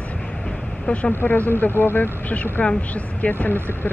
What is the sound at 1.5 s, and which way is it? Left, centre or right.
Speech, left.